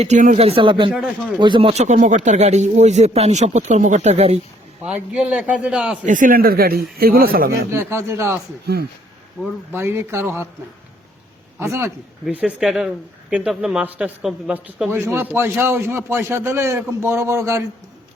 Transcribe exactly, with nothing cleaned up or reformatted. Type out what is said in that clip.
টিএনওর গাড়ি চালাবেন, ওই যে মৎস্য কর্মকর্তার গাড়ি, ওই যে প্রাণী সম্পদ কর্মকর্তার গাড়ি, ভাগ্যে লেখা যেটা আছে, এসিল্যান্ডের গাড়ি, এগুলো চালাবেন আপনি। লেখা যেটা আছে, হুম। ওর বাইরে কারো হাত নাই, আছে নাকি? বিশেষ ক্যাডার কিন্তু আপনার masters masters ওই সময় পয়সা ওই সময় পয়সা দিলে এরকম বড় বড় গাড়ি।